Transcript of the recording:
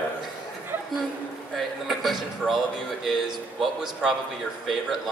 All right, and then my question for all of you is, what was probably your favorite